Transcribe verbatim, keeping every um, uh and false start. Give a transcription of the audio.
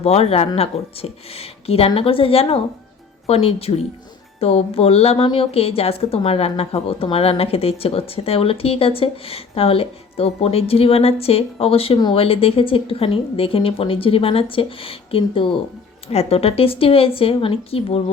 বর রান্না করছে। কি রান্না করছে জানো? পনির ঝুড়ি। তো বললাম আমি ওকে যে আজকে তোমার রান্না খাবো, তোমার রান্না খেতে ইচ্ছে করছে। তাই বললো ঠিক আছে তাহলে। তো পনির ঝুড়ি বানাচ্ছে, অবশ্যই মোবাইলে দেখেছে একটুখানি, দেখে নিয়ে পনির ঝুড়ি বানাচ্ছে, কিন্তু এতটা টেস্টি হয়েছে মানে কি বলবো।